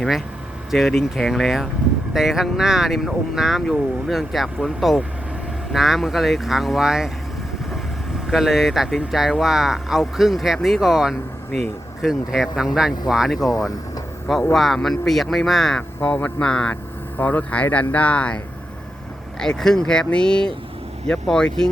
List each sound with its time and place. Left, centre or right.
0.7 s speech: centre
8.3 s speech: centre
14.5 s speech: centre
16.0 s speech: centre
19.4 s speech: centre